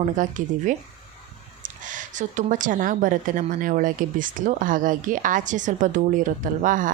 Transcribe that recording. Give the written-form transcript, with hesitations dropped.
ಒಣಗಾಕಿದ್ದೀವಿ. So ತುಂಬ ಚೆನ್ನಾಗಿ ಬರುತ್ತೆ ನಮ್ಮ ಮನೆಯೊಳಗೆ ಬಿಸಿಲು. ಹಾಗಾಗಿ ಆಚೆ ಸ್ವಲ್ಪ ಧೂಳಿರುತ್ತಲ್ವ.